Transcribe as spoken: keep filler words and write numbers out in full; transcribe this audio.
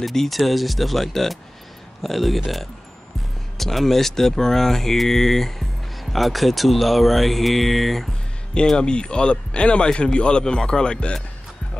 The details and stuff like that. Like, look at that. I messed up around here. I cut too low right here. You ain't gonna be all up. Ain't nobody finna be all up in my car like that.